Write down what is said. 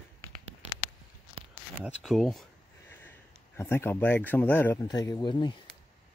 That's cool. I think I'll bag some of that up and take it with me.